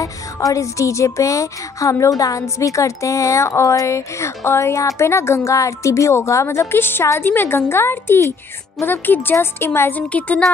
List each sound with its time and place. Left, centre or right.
0.0 s a woman's voice: left
8.2 s speech: left
8.8 s a woman's voice: left